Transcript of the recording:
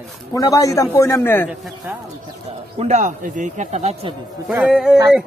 কোনটা বাই দিতাম কই নামনে? কোনটা? এই যে এই ক্ষেতটা বাচ্চা দিই।